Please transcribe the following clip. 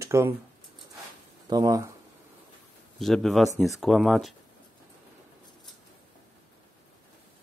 To ma, żeby was nie skłamać.